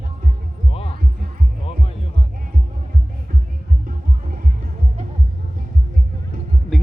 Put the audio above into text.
อ๋อ ไม่อยู่หั่น ดึ